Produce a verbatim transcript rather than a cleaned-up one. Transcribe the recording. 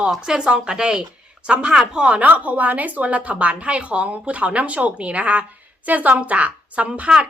อกเส้นซองก็ได้สัมภาษณ์พ่อเนาะเพราะว่าในส่วนรัฐบาลไทยของผู้เฒ่านำโชคนี่นะคะ เส้นซองจะสัมภาษณ์